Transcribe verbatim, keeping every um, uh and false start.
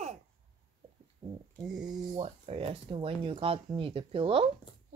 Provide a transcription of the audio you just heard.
What are you asking? When you got me the pillow?